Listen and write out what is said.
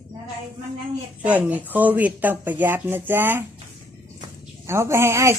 อะไรมันยังเฮ็ด ช่วงนี้โควิดต้องประหยัดนะจ๊ะ เอาไปให้อ้าย